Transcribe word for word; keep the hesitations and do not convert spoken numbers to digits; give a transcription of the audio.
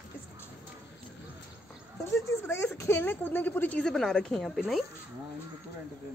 सबसे चीज़ बताइए, खेलने कूदने की पूरी चीज़ें बना रखी हैं यहाँ पे, नहीं? हाँ, इनको पूरा।